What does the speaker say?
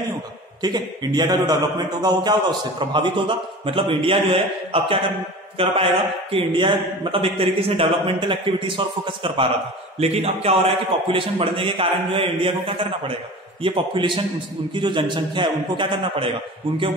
नहीं होगा, ठीक है। इंडिया का जो डेवलपमेंट होगा वो क्या होगा, उससे प्रभावित होगा। मतलब इंडिया जो है अब क्या कर पाएगा कि इंडिया मतलब एक तरीके से डेवलपमेंटल एक्टिविटीज पर फोकस कर पा रहा था, लेकिन अब क्या हो रहा है कि पॉपुलेशन बढ़ने के कारण जो है इंडिया को क्या करना पड़ेगा, ये पॉपुलेशन उनकी जो जनसंख्या है उनको क्या करना पड़ेगा, उनके।